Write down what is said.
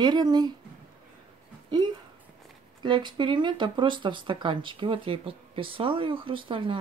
И для эксперимента просто в стаканчике. Вот я и подписала ее «Хрустальная.